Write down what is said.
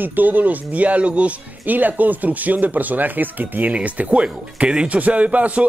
Todos los diálogos y la construcción de personajes que tiene este juego. Que dicho sea de paso,